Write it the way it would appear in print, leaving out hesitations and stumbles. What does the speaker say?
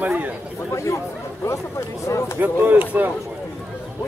Мария. Готовится.